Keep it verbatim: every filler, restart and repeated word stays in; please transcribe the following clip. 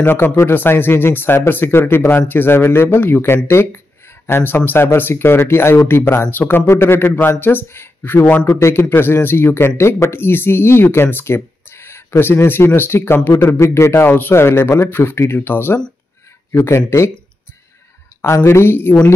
You know, computer science engineering, cyber security branch is available, you can take, and some cyber security I O T branch. So computer related branches, if you want to take in Presidency, you can take, but E C E you can skip. Presidency University computer big data also available at fifty-two thousand, you can take. Angadi only.